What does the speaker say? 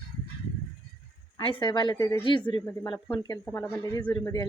आईसाहेब आले ते जेजुरीमध्ये मला फोन केला तर मला म्हणले जेजुरीमध्ये.